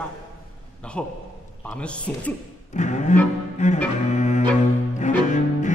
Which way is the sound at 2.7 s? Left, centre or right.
Left.